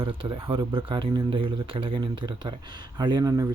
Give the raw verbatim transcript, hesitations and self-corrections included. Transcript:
ಬರುತ್ತದೆ. ಅವರಿಬ್ಬರು ಕಾರಿನಿಂದ ಇಳಿದು ಕೆಳಗೆ ನಿಂತಿರುತ್ತಾರೆ. ಅಳಿಯನನ್ನು.